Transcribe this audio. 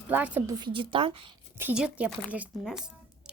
Varsa bu fidget'tan fidget yapabilirsiniz.